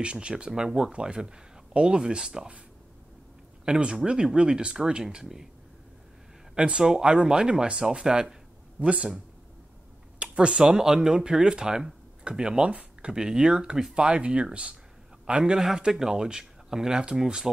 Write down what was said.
Relationships and my work life and all of this stuff. And it was really, really discouraging to me. And so I reminded myself that, listen, for some unknown period of time, it could be a month, could be a year, could be 5 years, I'm going to have to acknowledge I'm going to have to move slower.